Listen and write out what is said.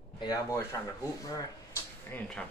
Hey, y'all boys trying to hoop, bro? I ain't trying.